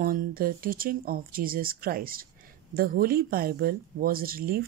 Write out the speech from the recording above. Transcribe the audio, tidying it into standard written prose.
On the teaching of Jesus Christ. The Holy Bible was relieved.